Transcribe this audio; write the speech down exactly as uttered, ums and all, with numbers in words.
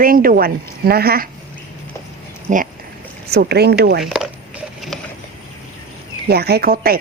เร่งด่วนนะคะ เนี่ย สูตรเร่งด่วน อยากให้เขาแตก